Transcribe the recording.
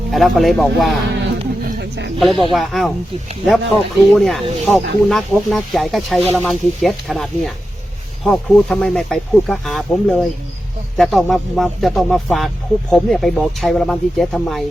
แล้วก็เลยบอกว่า อ้าวแล้วพ่อครูเนี่ยพ่อครูนักอกนักใจก็ชัยวรมันที่7ขนาดเนี่ย พ่อครูทำไมไม่ไปพูดกับอาผมเลย จะต้องมาฝากผมเนี่ยไปบอกชัยวรมันที่7ทำไม